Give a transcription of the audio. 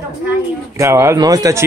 Cabal, no, está chido.